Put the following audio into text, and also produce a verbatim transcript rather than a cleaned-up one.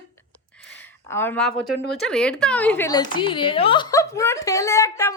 আমার মা প্রচন্ড বলছে রেড তো আমি ফেলেছি, রেড ও পুরো ঠেলে একটা।